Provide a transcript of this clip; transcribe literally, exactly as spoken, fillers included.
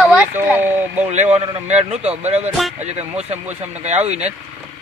તો બહુ લેવાનો મેળ નહોતો, બરાબર. હજી કઈ મોસમ બોસમ ને કઈ આવી નથી.